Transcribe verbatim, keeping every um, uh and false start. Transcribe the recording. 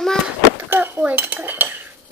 Такая, ой, такая.